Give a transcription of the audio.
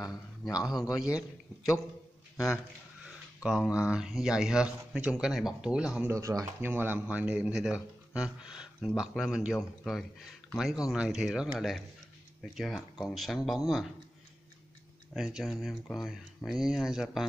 Nhỏ hơn gói Z một chút ha, còn dày hơn. Nói chung cái này bọc túi là không được rồi, nhưng mà làm hoài niệm thì được ha. Mình bật lên mình dùng. Rồi mấy con này thì rất là đẹp, được chưa ạ? Còn sáng bóng mà. Đây cho anh em coi máy Japan.